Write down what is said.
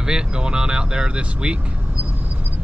Event going on out there this week.